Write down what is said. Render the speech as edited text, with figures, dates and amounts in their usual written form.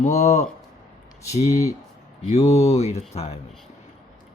G, U 이렇다.